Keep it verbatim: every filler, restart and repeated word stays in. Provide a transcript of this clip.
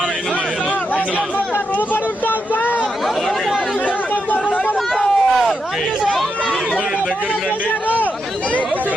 ఇనమా, ఇనమా, ఇనమా. Okay. Okay. అందరూ దగ్గరికి రండి.